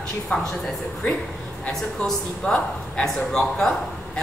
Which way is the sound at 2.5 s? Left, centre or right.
Left.